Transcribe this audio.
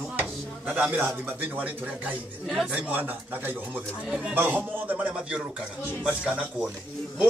Na ndamĩrathima thĩinĩ wa rĩtwa rĩa Ngai Ithe, Ngai Mwana na Ngai Roho Mũtheru. Maroho mothe marĩa mathiũrũrũkaga matikanakuone.